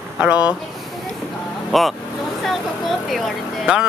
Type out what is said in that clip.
ハロー。ここですか？あ、ドンさんここって言われて。当